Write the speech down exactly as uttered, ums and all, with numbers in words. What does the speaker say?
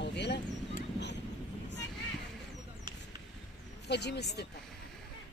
Wiele. Wchodzimy stypa.